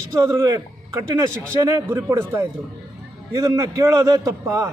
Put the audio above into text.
ಎಷ್ಟೋದ್ರೂ ಕಠಿಣ ಶಿಕ್ಷೆನೇ ಗುರಿಪಡಿಸ್ತಾಯಿದ್ರು. ಇದನ್ನು ಕೇಳೋದೇ ತಪ್ಪಾ?